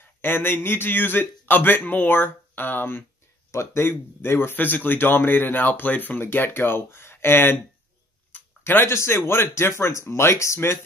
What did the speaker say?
and they need to use it a bit more. But they were physically dominated and outplayed from the get-go. And can I just say what a difference Mike Smith